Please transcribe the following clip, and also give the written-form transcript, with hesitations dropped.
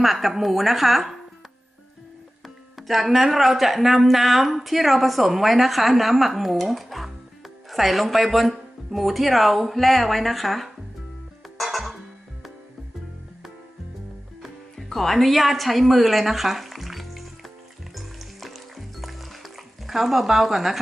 หมักกับหมูนะคะ จากนั้นเราจะนำน้ำที่เราผสมไว้นะคะ น้ำหมักหมู ใส่ลงไปบนหมูที่เราแล่ไว้นะคะ ขออนุญาตใช้มือเลยนะคะ เขาเบาๆก่อนนะคะ